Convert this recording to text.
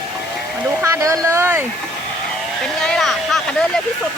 มาดูข้าเดินเลย เป็นไงล่ะข้าก็เดินเร็วที่สุด